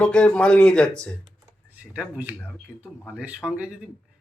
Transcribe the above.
লোকের মাল নিয়ে যাচ্ছে। সেটা বুঝলাম, কিন্তু মালের সঙ্গে যদি।